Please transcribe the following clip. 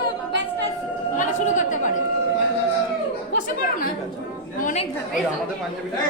ব্যাচটা মানে শুরু করতে পারে। বসে পড়ো না, অনেক। আমাদের পাঞ্জাবিটা।